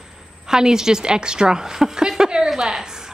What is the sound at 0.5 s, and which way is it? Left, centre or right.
A woman's voice, centre.